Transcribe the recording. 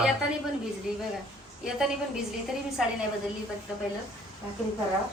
येताना पण भिजली बघा, येताना पण भिजली, तरी मी साडी नाही बदलली. फक्त पहिलं भाकरी करा.